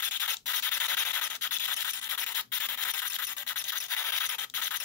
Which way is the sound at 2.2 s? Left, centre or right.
Left.